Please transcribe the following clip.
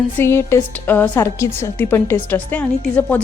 NCE taste सारखीच ती पण टेस्ट असते आणि ती जर